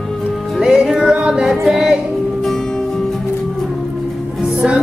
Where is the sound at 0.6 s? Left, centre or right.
Centre.